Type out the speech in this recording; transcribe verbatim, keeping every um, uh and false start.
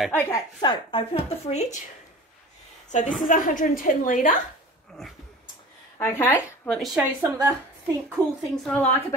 Okay, so open up the fridge. So this is a hundred and ten litre. Okay, let me show you some of the th- cool things that I like about.